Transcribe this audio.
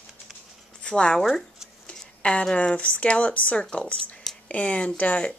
flower out of scallop circles, and